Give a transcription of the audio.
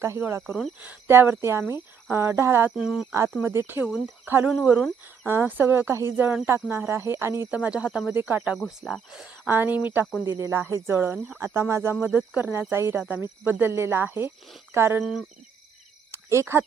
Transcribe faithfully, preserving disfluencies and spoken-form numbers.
काही गोळा करून त्यावरती आम्ही ढाळा आत आतमध्ये ठेवून खालून वरून सगळं काही जळण टाकणार आहे. आणि इथं माझ्या हातामध्ये काटा घुसला आणि मी टाकून दिलेला आहे जळण. आता माझा मदत करण्याचा इरादा मी बदललेला आहे, कारण एक हात.